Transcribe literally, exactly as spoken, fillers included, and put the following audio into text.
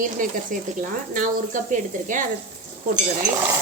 Meal maker சேர்த்துக்கலாம். நான் ஒரு கப் எடுத்திருக்கேன், அதை போட்டுக்கிறேன்.